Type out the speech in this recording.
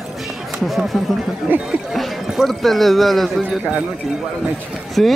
Fuerte le da la suya. Anoche igual me ¿Sí?